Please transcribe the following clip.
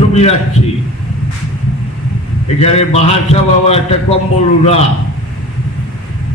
ছবি রাখছি। এখানে বাহাসা বাবা একটা কম্বল উড়া।